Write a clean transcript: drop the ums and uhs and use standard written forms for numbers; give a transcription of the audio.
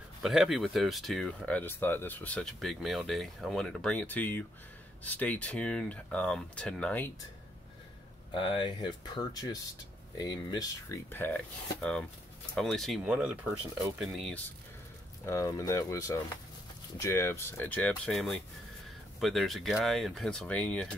But happy with those two. I just thought this was such a big mail day. I wanted to bring it to you. Stay tuned. Tonight, I have purchased a mystery pack. I've only seen one other person open these, and that was Jabs at Jabs Family. But there's a guy in Pennsylvania who